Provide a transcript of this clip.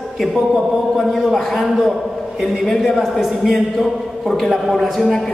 Que poco a poco han ido bajando el nivel de abastecimiento porque la población ha crecido.